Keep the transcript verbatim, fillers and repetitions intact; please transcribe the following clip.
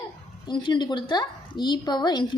Infinity கொடுத்தா e power.